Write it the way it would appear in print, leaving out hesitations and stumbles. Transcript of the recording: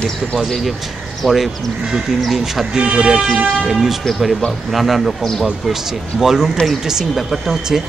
দেখতে পাওয়া যায় যে পরে 2-3 দিন 7 দিন ধরে আর কি নিউজ পেপারে বা নানান রকম গল্প এসছে। বলরুমটার ইন্টারেস্টিং ব্যাপারটা হচ্ছে।